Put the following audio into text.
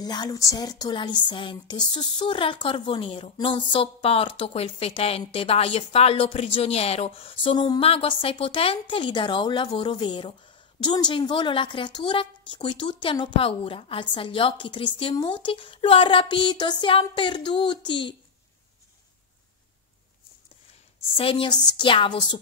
La lucertola li sente e sussurra al corvo nero: non sopporto quel fetente, vai e fallo prigioniero. Sono un mago assai potente, gli darò un lavoro vero. Giunge in volo la creatura di cui tutti hanno paura, alza gli occhi tristi e muti, lo ha rapito, siam perduti. Sei mio schiavo su.